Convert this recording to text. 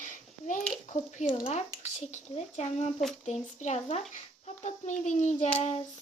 Ve kopuyorlar. Bu şekilde canlanan popitlerimizi birazdan patlatmayı deneyeceğiz.